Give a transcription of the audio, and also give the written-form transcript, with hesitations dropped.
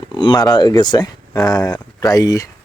মারা গেছে প্রায়।